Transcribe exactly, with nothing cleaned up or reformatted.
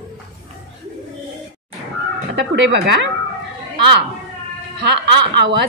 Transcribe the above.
आता पुढे बघा, आ हा आ आवाज.